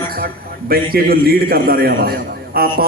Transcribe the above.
بینکے جو لیڈ کردا رہیا وا۔ آپاں۔